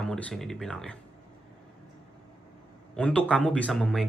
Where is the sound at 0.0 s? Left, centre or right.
Centre.